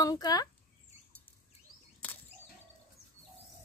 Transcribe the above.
লঙ্কা।